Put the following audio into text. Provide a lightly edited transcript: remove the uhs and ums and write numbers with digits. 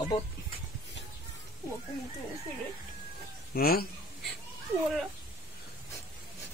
Abot. Wa ko mo sir. Ha? Wala.